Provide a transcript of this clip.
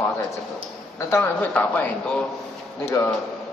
花在这个，那当然会打败很多那个。